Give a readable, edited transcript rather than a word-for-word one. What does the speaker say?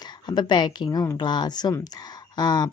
അപ്പോൾ പാക്കിങ്ങും ക്ലാസ്സും.